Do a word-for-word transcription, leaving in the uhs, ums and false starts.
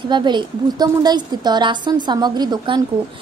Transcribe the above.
ବେଳେ ଭୂତମୁଣ୍ଡାଇ ସ୍ଥିତ ରାସନ ସାମଗ୍ରୀ ଦୋକାନକୁ।